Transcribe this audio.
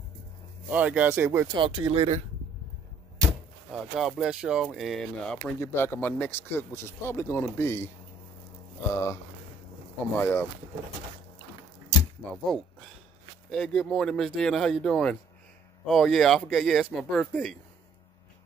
All right, guys. Hey, we'll talk to you later. God bless y'all, and I'll bring you back on my next cook, which is probably going to be on my vote. Hey, good morning, Miss Deanna. How you doing? Oh, yeah, I forgot. Yeah, it's my birthday.